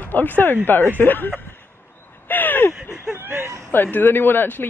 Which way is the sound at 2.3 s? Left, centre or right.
Left.